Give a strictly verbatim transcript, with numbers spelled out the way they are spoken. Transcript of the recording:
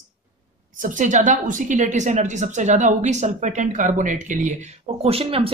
सबसे ज्यादा, उसी की लेटिस एनर्जी सबसे ज्यादा होगी sulphate and carbonate के लिए। और क्वेश्चन में हमसे।